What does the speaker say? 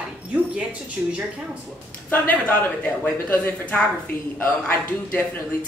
You get to choose your counselor. So I've never thought of it that way, because in photography, I do definitely